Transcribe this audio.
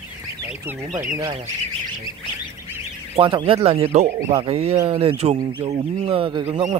Đấy, chuồng úm phải như thế này này. Đấy. Quan trọng nhất là nhiệt độ và cái nền chuồng úm cái ngỗng là.